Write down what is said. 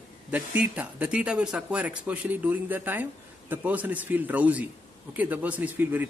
The theta waves acquire especially during the time the person is feel drowsy. Okay, the person is feel very